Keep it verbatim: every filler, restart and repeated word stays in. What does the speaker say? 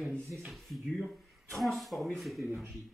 Réaliser cette figure, transformer cette énergie.